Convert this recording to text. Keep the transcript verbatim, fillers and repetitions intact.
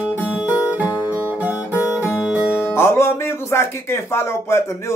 Alô, amigos, aqui quem fala é o poeta Nilson.